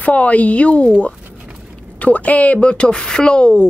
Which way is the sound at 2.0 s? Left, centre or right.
Left.